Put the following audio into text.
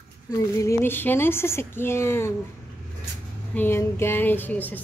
Naglilinis siya ng sasakyan. Ayan guys, yung sasakyan.